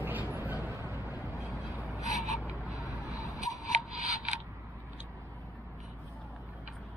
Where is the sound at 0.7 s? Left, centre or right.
Right.